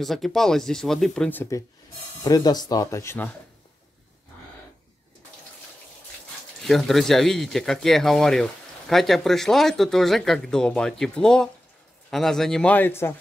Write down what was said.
Закипало, здесь воды, в принципе, предостаточно. Все, друзья, видите, как я и говорил. Катя пришла, и тут уже как дома. Тепло, она занимается.